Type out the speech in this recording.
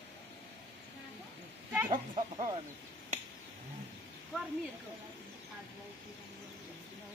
कर्मीहरूको।